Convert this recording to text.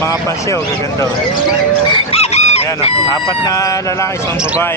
Mga pansyo, gaganda. Ayan o, apat na lalaki, isang babae.